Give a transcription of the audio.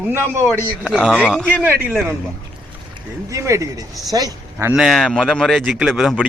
சுண்ணாம்பா அடிக்கிட்டு எங்கேயுமே அடிக்கல நண்பா, எங்கேயுமே அடிக்கல. சை. அண்ணன் முத முறையா ஜிக்கில் இப்பதான்.